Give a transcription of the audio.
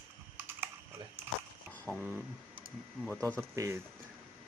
เอาเลย ของ Motor Speed